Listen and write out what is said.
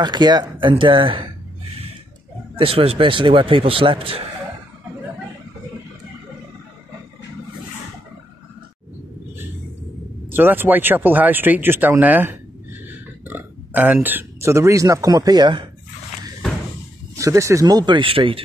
Yeah, and this was basically where people slept. So that's Whitechapel High Street just down there. And so the reason I've come up here, so this is Mulberry Street.